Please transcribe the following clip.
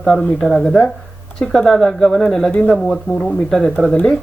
6 metre ಆಗದ. ಚಿಕ್ಕದಾದ ಹಗ್ಗವನ್ನು ನೆಲದಿಂದ 33 ಮೀಟರ್ ಎತ್ತರದಲ್ಲಿ.